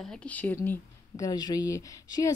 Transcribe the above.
है कि शेरनी गरज रही है। She has.